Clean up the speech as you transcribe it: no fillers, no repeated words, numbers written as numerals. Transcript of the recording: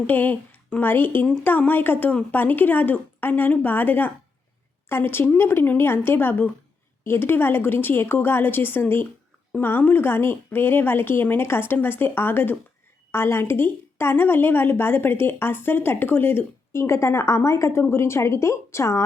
అంటే మరి ఇంత అమాయకత్వం పనికిరాదు అన్నాను బాధగా. తను చిన్నప్పటి నుండి అంతే బాబు, ఎదుటి వాళ్ళ గురించి ఎక్కువగా ఆలోచిస్తుంది. మామూలుగానే వేరే వాళ్ళకి ఏమైనా కష్టం వస్తే ఆగదు. అలాంటిది తన వల్లే వాళ్ళు బాధపడితే అస్సలు తట్టుకోలేదు. ఇంకా తన అమాయకత్వం గురించి అడిగితే చాలా.